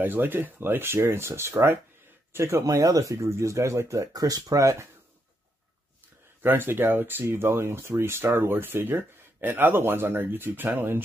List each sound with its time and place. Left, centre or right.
0.0 s speech: right
2.6 s speech: right
6.4 s speech: right